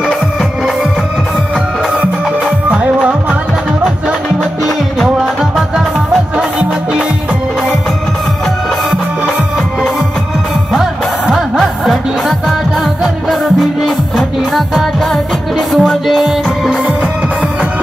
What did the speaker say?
काय व मालन रोसनीवती, देवळाना बाजार मा बसनीवती. हा हा हा गडीना काटा घर घर फिरी, गडीना काटा डिक डिक वाजे.